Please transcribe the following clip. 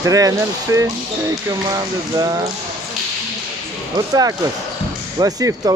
Тренерші цієї команди, да. Отак ось. Ласів.